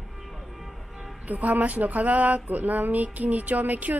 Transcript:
横浜市の神奈川区並木2丁目9。